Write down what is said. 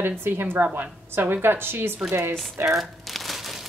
I didn't see him grab one. So we've got cheese for days there.